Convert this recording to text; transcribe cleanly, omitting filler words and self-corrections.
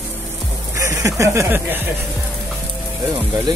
Ayun, ang galing.